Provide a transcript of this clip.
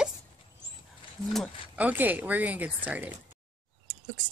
Okay, we're gonna get started. Looks.